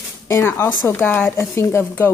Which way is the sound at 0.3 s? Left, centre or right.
Left.